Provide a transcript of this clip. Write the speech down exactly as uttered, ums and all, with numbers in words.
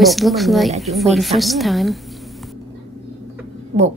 It looks like for the first time. Bột.